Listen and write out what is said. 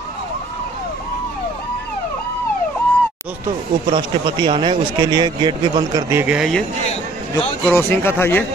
दोस्तों उपराष्ट्रपति आना है, उसके लिए गेट भी बंद कर दिए गया है। ये जो क्रॉसिंग का था ये।